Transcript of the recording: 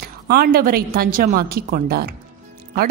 ஆண்டவரை தஞ்சமாக்கி கொண்டார்.